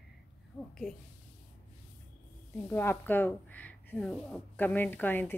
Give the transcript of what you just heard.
Okay, thank you. आपका comment का इंतज़ार।